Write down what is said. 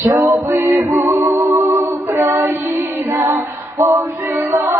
Щоби Україна ожила.